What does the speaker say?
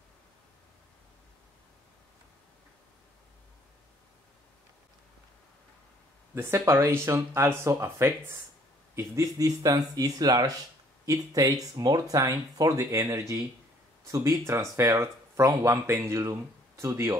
The separation also affects, if this distance is large, it takes more time for the energy to be transferred from one pendulum to the other.